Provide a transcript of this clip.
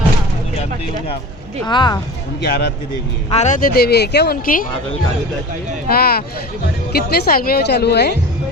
जानते ही होंगे आप। हाँ। उनकी आराध्य देवी है। आराध्य देवी है क्या उनकी? महाकवि कालिदास जी। हाँ, कितने साल में वो चालू हुआ है?